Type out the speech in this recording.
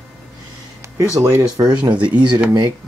Here's the latest version of the easy to make